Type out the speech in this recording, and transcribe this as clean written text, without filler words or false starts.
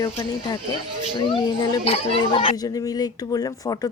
ওখানেই থাকে, উনি নিয়ে গেল ভেতরে। এবার দুজনে মিলে একটু বললাম ফটো।